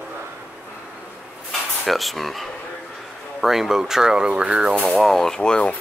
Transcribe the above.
Got some rainbow trout over here on the wall as well.